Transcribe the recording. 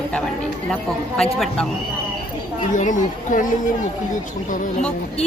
ఉంటామండి. ఇలా పంచి పెడతాము. ఇది ఏమైనా మొక్కు అండి, మీరు మొక్కులు తెచ్చుకుంటారా? ఈ